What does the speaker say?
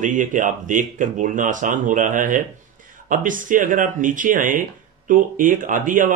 रही है कि आप देखकर बोलना आसान हो रहा है। अब इससे अगर आप नीचे आएं तो एक आधी आवाज़।